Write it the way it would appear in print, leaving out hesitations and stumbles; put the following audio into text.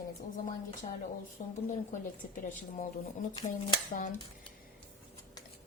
O zaman geçerli olsun. Bunların kolektif bir açılım olduğunu unutmayın lütfen.